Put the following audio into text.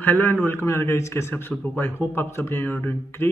Hello and welcome यार guys, कैसे आप सब लोग? I hope आप सब you are doing great.